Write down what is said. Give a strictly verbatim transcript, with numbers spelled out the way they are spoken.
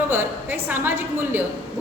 काही सामाजिक मूल्य.